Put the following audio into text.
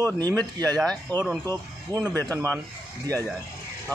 नियमित किया जाए और उनको पूर्ण वेतनमान दिया जाए।